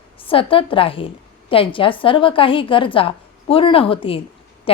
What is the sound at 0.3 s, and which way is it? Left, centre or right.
A woman's voice, left.